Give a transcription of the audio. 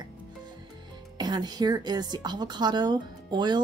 And here is the avocado oil.